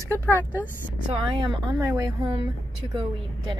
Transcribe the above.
It's good practice. So I am on my way home to go eat dinner.